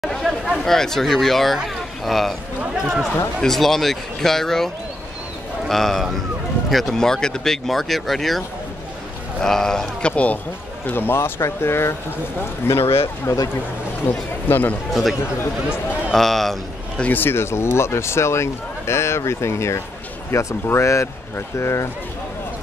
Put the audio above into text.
All right, so here we are, Islamic Cairo. Here at the market, the big market right here. There's a mosque right there, minaret. No, thank you. No, thank you. As you can see, there's a lot, they're selling everything here. You got some bread right there.